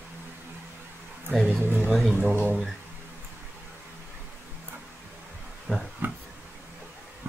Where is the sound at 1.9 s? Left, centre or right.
Centre.